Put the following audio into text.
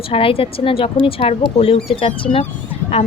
ছাড়াই যাচ্ছে না, যখনই ছাড়বো কোলে উঠতে চাচ্ছে না।